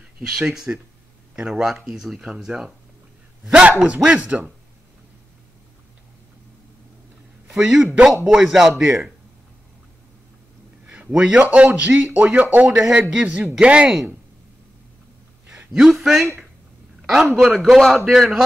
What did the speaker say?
He shakes it and a rock easily comes out. That was wisdom. For you dope boys out there, when your OG or your older head gives you game, you think I'm going to go out there and hustle.